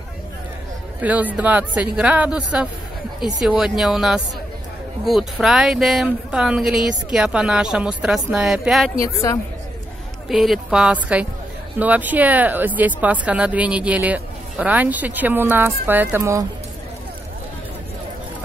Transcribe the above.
Плюс 20 градусов. И сегодня у нас Good Friday по-английски, а по-нашему Страстная Пятница перед Пасхой. Но вообще здесь Пасха на 2 недели раньше, чем у нас, поэтому.